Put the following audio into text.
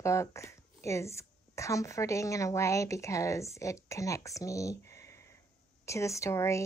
Book is comforting in a way because it connects me to the story.